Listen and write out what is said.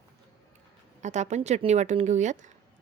आता आपण चटणी वाटून घेऊयात.